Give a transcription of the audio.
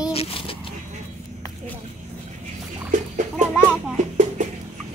Udah lah ya.